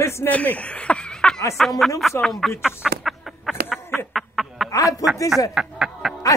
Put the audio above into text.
Listen at me. I summon them some bitches. I put this. I